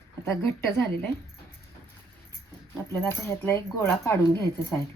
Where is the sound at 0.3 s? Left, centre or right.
Centre.